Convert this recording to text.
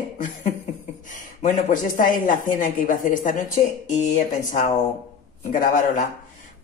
Bueno, pues esta es la cena que iba a hacer esta noche y he pensado grabarola.